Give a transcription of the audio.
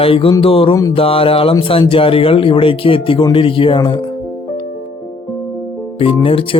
വൈകുന്തോറും ധാരാളം സഞ്ചാരികൾ ഇവിടേക്ക് എത്തിക്കൊണ്ടിരിക്കുകയാണ്. പിന്നെ ഒരു